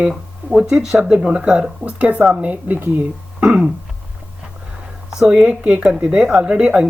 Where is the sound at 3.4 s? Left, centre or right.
Centre.